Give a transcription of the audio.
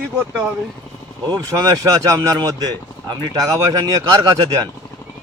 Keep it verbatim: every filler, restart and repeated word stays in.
কি করতে হবে? খুব সমস্যা আছে আপনার মধ্যে। আপনি টাকা পয়সা নিয়ে কার কাছে দেন?